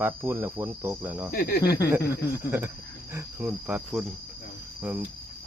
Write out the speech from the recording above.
ปัดฝุ่นแล้วฝนตกแล้วเนาะ ฝุ่นปัดฝุ่น มัน